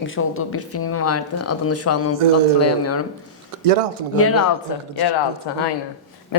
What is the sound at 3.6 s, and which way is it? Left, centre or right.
Speech, right.